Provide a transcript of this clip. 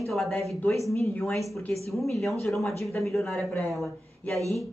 ela deve 2 milhões, porque esse 1 milhão gerou uma dívida milionária para ela. E aí,